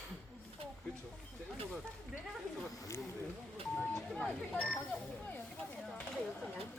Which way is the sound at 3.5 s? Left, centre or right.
Centre.